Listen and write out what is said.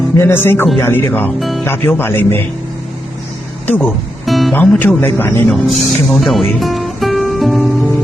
မျက်နှာစိမ်းခုံပြလေးတကောင်လာပြောပါလိမ့်မယ်။သူ့ကိုမောင်းမထုတ်လိုက်ပါနဲ့တော့ခင်ပွန်းတော်ဝေ။